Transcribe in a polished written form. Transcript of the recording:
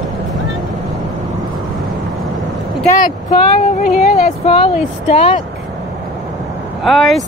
You got a car over here that's probably stuck. Or is